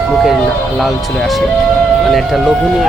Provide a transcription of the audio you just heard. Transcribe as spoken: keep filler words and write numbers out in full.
মুখের লাল চলে আসে, মানে একটা লোভনীয়।